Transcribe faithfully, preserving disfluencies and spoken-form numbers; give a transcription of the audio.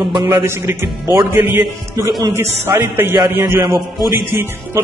Bangladeshi cricket board के लिए, क्योंकि उनकी सारी तैयारियां जो हैं वो पूरी थी। और।